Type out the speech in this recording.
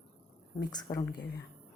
Mix करून घेऊया.